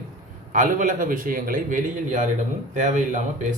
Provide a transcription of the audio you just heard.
அலுவலக விஷயங்களை வெளியில் யாரிடமும் தேவையில்லாமல் பேச.